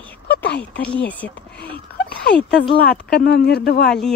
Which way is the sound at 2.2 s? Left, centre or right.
Left.